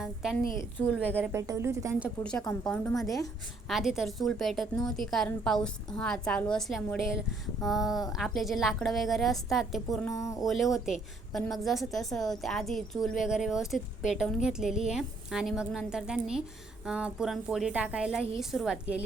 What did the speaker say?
त्यांनी चूल वगैरे पेटवली होती त्यांच्या पुढच्या कंपाऊंडमध्ये. आधी तर चूल पेटत नव्हती, कारण पाऊस हा चालू असल्यामुळे आपले जे लाकडं वगैरे असतात ते पूर्ण ओले होते. पण मग जसं तसं आधी चूल वगैरे व्यवस्थित पेटवून घेतलेली आहे आणि मग नंतर त्यांनी पुरणपोळी टाकायलाही सुरुवात केली.